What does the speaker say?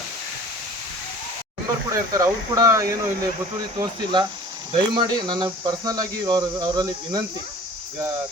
Member ಕೂಡ ಇರ್ತಾರೆ, ಅವ್ರು ಕೂಡ ಏನು ಇಲ್ಲಿ ಮುತುವರ್ಜಿ ತೋರಿಸ್ತಿಲ್ಲ. ದಯಮಾಡಿ ನನ್ನ ಪರ್ಸ್ನಲ್ ಆಗಿ ಅವರಲ್ಲಿ ವಿನಂತಿ.